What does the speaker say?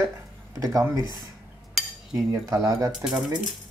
අපිට ගම්මිරිස් හීනියට තලාගත්ත ගම්මිරිස්.